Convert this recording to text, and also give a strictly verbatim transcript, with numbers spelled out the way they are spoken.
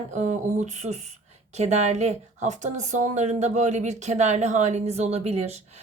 Umutsuz, kederli, haftanın sonlarında böyle bir kederli haliniz olabilir.